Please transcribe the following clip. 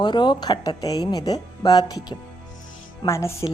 ഓരോ ഘട്ടത്തെയും ഇത് ബാധിക്കും. മനസ്സിലെ.